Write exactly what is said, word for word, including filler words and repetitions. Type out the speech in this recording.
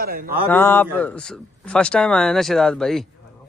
हाँ, आप first time आए हैं ना शहजाद भाई?